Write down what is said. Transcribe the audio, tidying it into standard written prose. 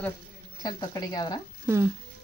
ಚಲ್ತ ಕಡೆಗೆ ಆದ್ರೆ.